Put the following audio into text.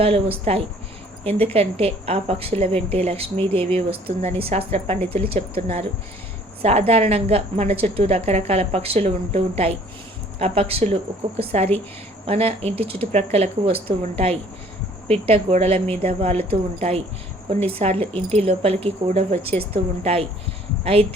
వస్తాయి. ఎందుకంటే ఆ పక్షుల వెంటే లక్ష్మీదేవి వస్తుందని శాస్త్ర పండితులు చెప్తున్నారు. సాధారణంగా మన చుట్టూ రకరకాల పక్షులు ఉంటూ ఉంటాయి. ఆ పక్షులు ఒక్కొక్కసారి మన ఇంటి చుట్టుప్రక్కలకు వస్తూ ఉంటాయి. పిట్ట గోడల మీద వాలుతూ ఉంటాయి. కొన్నిసార్లు ఇంటి లోపలికి కూడా వచ్చేస్తూ ఉంటాయి. అయితే.